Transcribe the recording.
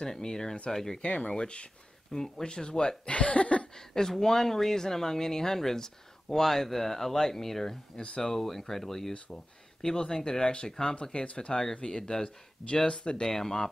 Meter inside your camera, which is what is one reason among many hundreds why a light meter is so incredibly useful. People think that it actually complicates photography. It does just the damn opposite.